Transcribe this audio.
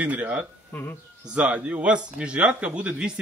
Один ряд, ззаді, у вас міжрядка буде 200.